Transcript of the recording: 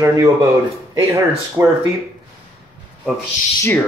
Our new abode, 800 square feet of sheer